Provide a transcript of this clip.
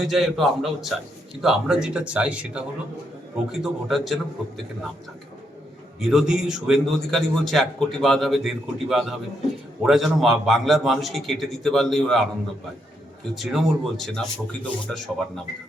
যায় এটা আমরাও চাই, কিন্তু আমরা যেটা চাই সেটা হলো প্রকৃত ভোটার যেন প্রত্যেকের নাম থাকে। বিরোধী শুভেন্দু অধিকারী বলছে 1 কোটি বাদ হবে, 1.5 কোটি বাদ হবে, ওরা যেন বাংলার মানুষকে কেটে দিতে পারলেই ওরা আনন্দ পায়। কিন্তু তৃণমূল বলছে না, প্রকৃত ভোটার সবার নাম থাকে।